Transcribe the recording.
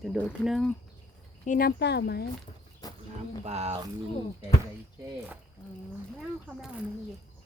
จะโดดทีนึง มีน้ำเปล่าไหม น้ำเปล่ามีแต่ไรแช่ เออไม่เอาค่ะไม่เอาไม่อยู่